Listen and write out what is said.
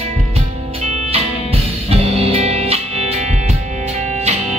(no speech)